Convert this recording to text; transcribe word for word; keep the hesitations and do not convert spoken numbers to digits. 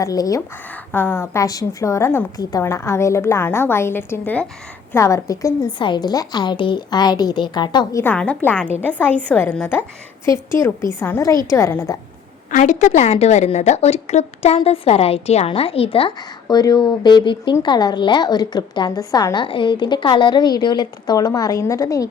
കളറിലെയും passion Flora നമുക്ക് ഈ തവണ അവൈലബിൾ ആണ്. വയലറ്റിന്റെ ഫ്ലവർ പിക്ക് സൈഡിൽ ആഡ് ആഡ് ചെയ്തേക്കാം കേട്ടോ. ഇതാണ് പ്ലാന്റിന്റെ സൈസ് വരുന്നത്. ഫിഫ്റ്റി റുപ്പീസാണ് റേറ്റ് വരുന്നത്. അടുത്ത പ്ലാന്റ് വരുന്നത് ഒരു ക്രിപ്റ്റാന്തസ് വെറൈറ്റി ആണ്. ഇത് ഒരു ബേബി പിങ്ക് കളറിലെ ഒരു ക്രിപ്റ്റാന്തസ് ആണ്. ഇതിന്റെ കളറ് വീഡിയോയിൽ എത്രത്തോളം അറിയുന്നുണ്ടെന്ന്.